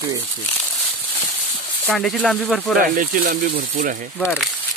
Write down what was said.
कांड्याची लांबी भरपूर आहे. कांड्याची लांबी भरपूर आहे. बर.